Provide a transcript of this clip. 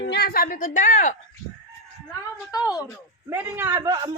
Nga, sabi ko daw. Wala nga motor. Meron nga ba?